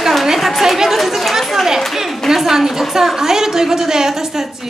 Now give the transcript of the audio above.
からね、たくさんイベント続きますので、皆さんにたくさん会えるということで、私たち。